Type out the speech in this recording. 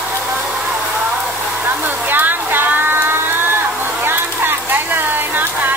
ปลาหมึกย่างจ้า หมึกย่างสั่งได้เลยนะคะ